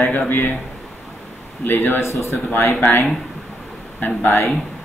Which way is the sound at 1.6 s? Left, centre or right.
Left.